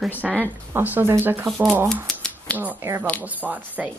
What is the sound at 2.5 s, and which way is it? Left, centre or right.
Speech, right.